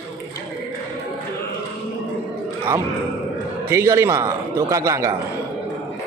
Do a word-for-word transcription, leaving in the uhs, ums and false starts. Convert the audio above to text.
Tiga lima tukar gelanggang.